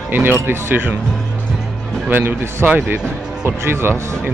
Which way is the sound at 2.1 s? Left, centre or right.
Right.